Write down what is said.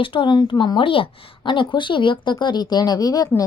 રેસ્ટોરન્ટમાં મળ્યા અને ખુશી વ્યક્ત કરી. તેણે વિવેકને.